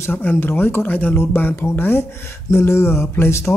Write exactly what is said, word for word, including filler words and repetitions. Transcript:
ស័ព្ទ Android គាត់អាច download បានផងដែរនៅលើ Play Store។